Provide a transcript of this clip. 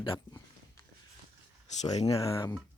ดับ สวยงาม